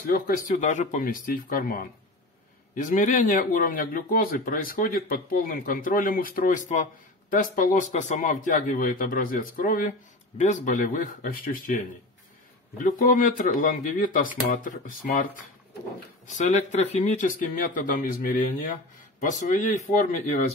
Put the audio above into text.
С легкостью даже поместить в карман. Измерение уровня глюкозы происходит под полным контролем устройства. Тест-полоска сама втягивает образец крови без болевых ощущений. Глюкометр Longevita Smart с электрохимическим методом измерения по своей форме и размеру.